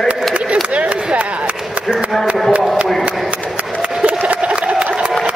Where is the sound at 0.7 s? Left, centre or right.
Right.